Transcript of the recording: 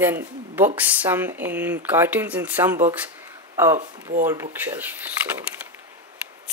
Then books, some in cartons and some books are wall bookshelf. So.